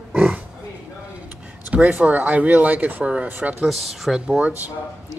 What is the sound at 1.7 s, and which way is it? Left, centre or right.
Speech, right.